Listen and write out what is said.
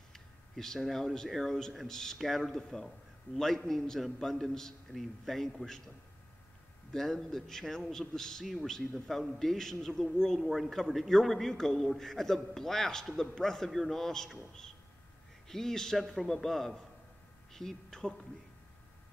He sent out his arrows and scattered the foe, lightnings in abundance, and he vanquished them. Then the channels of the sea were seen, the foundations of the world were uncovered at your rebuke, O Lord, at the blast of the breath of your nostrils. He sent from above. He took me.